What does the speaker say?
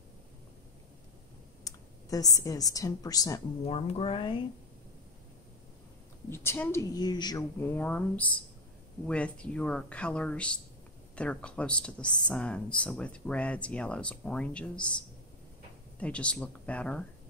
This is 10% warm gray. You tend to use your warms with your colors that are close to the sun. So with reds, yellows, oranges, they just look better.